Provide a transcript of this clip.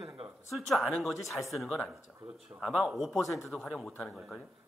생각하세요? 쓸 줄 아는 거지 잘 쓰는 건 아니죠. 그렇죠. 아마 5%도 활용 못하는 걸걸요.